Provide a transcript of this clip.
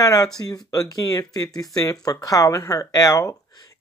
Shout out to you again, 50 Cent, for calling her out.